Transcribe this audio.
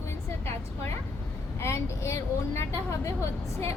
সিকোয়েন্সের কাজ করা। অ্যান্ড এর ওড়নাটা হবে হচ্ছে।